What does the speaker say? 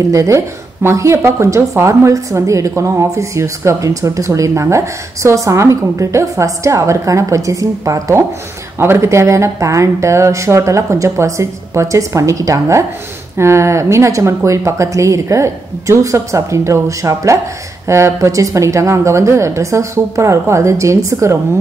இருந்தது. மஹியப்பா கொஞ்சம் ஃபார்மல்ஸ் வந்து எடுக்கணும் ஆஃபீஸ் யூஸ்க்கு அப்படின்னு சொல்லிட்டு சொல்லியிருந்தாங்க. ஸோ சாமி கும்பிட்டுட்டு ஃபஸ்ட்டு அவருக்கான பர்ச்சேசிங் பார்த்தோம். அவருக்கு தேவையான பேண்ட்டு ஷர்ட்டெல்லாம் கொஞ்சம் பர்ச்சேஸ் பண்ணிக்கிட்டாங்க. மீனாட்சி அம்மன் கோயில் பக்கத்துலேயே இருக்க ஜூசப்ஸ் அப்படின்ற ஒரு ஷாப்பில் பர்ச்சேஸ் பண்ணிக்கிட்டாங்க. அங்கே வந்து ட்ரெஸ்ஸாக சூப்பராக இருக்கும். அது ஜென்ஸுக்கு ரொம்ப